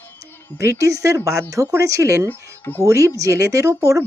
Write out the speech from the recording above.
ব্রিটিশদের বাধ্য করেছিলেন গরিব জেলেদের ওপর।